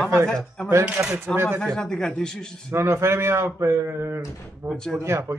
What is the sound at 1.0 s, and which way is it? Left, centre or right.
Speech, right.